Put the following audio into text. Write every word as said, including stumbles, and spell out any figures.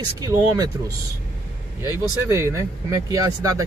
Quilômetros. E aí você vê, né? Como é que é a cidade.